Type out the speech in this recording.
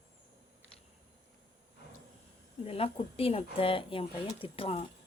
இதெல்லாம் குட்டி நத்தை. என் பையன் திட்டுறான்.